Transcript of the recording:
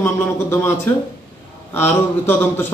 মামলা মোকদ্দমা আছে, আরও তদন্ত।